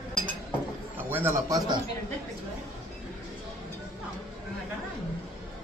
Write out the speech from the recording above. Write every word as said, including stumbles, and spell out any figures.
Está buena la pasta.